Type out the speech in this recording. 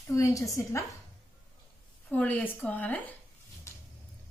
2 inches ఇట్లా fold చేసుకోవాలి.